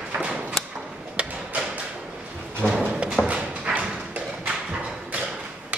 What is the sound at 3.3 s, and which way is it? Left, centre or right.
Thump, right.